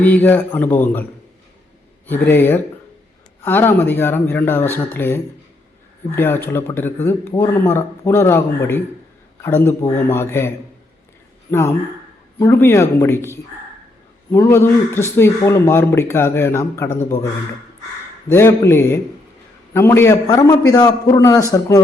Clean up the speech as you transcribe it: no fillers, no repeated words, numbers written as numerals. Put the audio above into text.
தெய்வீக அனுபவங்கள். எபிரேயர் 6ஆம் அதிகாரம் 2ஆவது வசனத்திலே இப்படியாக சொல்லப்பட்டிருக்கிறது, பூரணராகும்படி கடந்து போவோமாக. நாம் முழுமையாகும்படிக்கு, முழுவதும் கிறிஸ்துவை போல மாறும்படிக்காக நாம் கடந்து போக வேண்டும். தேவப்பிள்ளையே, நம்முடைய பரமபிதா பூரண சற்குண.